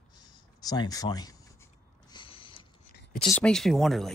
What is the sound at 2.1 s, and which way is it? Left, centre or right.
Mechanisms, centre.